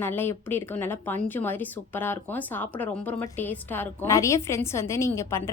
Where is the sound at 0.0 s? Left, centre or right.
Centre.